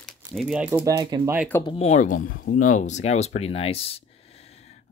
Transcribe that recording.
Maybe I go back and buy a couple more of them. Who knows? The guy was pretty nice.